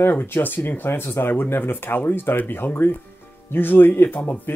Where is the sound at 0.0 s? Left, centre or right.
Left.